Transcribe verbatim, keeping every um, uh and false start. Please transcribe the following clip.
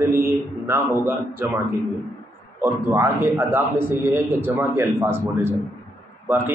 लिए ना होगा जमा के लिए। और दुआ के अदाब में से ये है कि जमा के अल्फाज बोले जाएँ। बाकी।